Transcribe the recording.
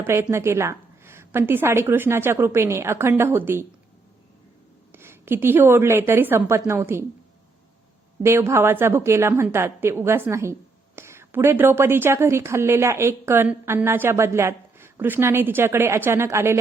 प्रयत्न केला, पण ती साडी कृष्णाच्या कृपेने अखंड होती. कितीही ओढले तरी संपत नव्हती. देवभावाचा भुकेला म्हणतात ते उगाच नाही. पुढे द्रौपदीच्या घरी खाल्लेल्या एक कण अन्नाच्या बदल्यात कृष्णाने तिच्याकडे अचानक आलेल्या.